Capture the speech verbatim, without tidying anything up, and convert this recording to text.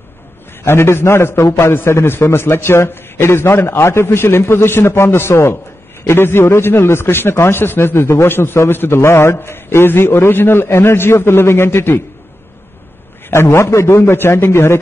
And it is not, as Prabhupada said in his famous lecture, it is not an artificial imposition upon the soul. It is the original, this Krishna consciousness, this devotional service to the Lord, is the original energy of the living entity. And what we are doing by chanting the Hare